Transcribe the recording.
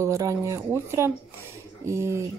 Было раннее утро, и